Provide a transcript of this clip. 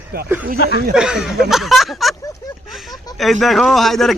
এই দেখো হায়দার।